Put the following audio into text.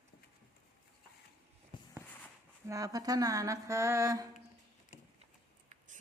ลาวพัฒนานะคะ